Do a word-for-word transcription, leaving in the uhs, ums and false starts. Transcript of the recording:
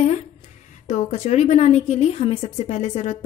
हैं। तो कचौड़ी बनाने के लिए हमें सबसे पहले ज़रूरत।